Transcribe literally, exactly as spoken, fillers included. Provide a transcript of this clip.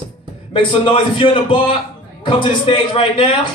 Make some noise. If you're in the bar, come to the stage right now.